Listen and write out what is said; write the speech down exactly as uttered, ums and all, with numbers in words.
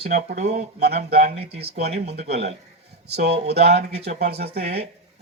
వచ్చినప్పుడు మనం దాన్ని తీసుకొని ముందుకు వెళ్ళాలి. సో ఉదాహరణకి చెప్పాల్సి వస్తే.